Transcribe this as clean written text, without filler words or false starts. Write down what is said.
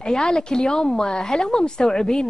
عيالك اليوم هل هم مستوعبين؟